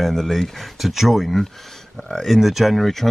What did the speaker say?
In the league to join in the January.